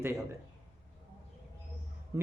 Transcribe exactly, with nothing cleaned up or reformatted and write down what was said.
হবে।